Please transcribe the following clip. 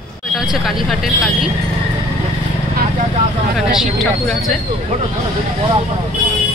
এটা হচ্ছে কালীঘাটের কালী, এখানে শিব ঠাকুর আছে।